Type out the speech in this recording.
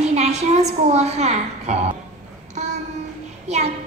International School ค่ะ ครับ อยาก